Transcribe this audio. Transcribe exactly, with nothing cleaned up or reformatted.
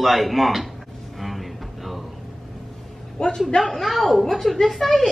Like, Mom, I don't even know. What you don't know? What you just say